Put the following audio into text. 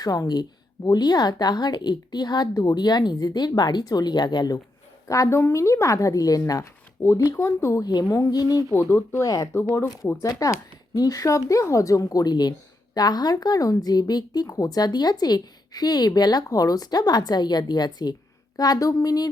সঙ্গে বলিয়া তাহার একটি হাত ধরিয়া নিজেদের বাড়ি চলিয়া গেল। কাদম্বিনী বাধা দিলেন না, অধিকন্তু হেমাঙ্গিনীর প্রদত্ত এত বড় খোঁচাটা নিঃশব্দে হজম করিলেন। তাহার কারণ যে ব্যক্তি খোঁচা দিয়াছে সে এবেলা খরচটা বাঁচাইয়া দিয়াছে। কাদম্বিনীর।